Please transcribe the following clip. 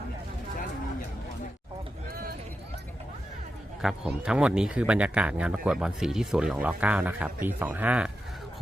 ครับผมทั้งหมดนี้คือบรรยากาศงานประกวดบอนสีที่สวนหลวงร9นะครับ ปี